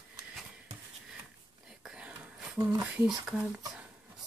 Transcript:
Like four of his cards.